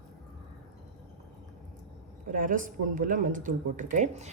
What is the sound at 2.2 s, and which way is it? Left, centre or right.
Speech, right.